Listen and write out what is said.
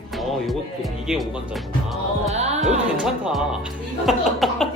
이것도 이게 오간자구나. 이것도 괜찮다. 이것도.